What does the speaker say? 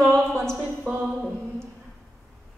Off once before.